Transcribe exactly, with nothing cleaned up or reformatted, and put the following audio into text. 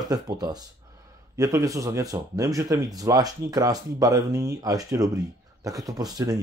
Berte v potaz. Je to něco za něco. Nemůžete mít zvláštní, krásný, barevný a ještě dobrý. Tak to prostě není.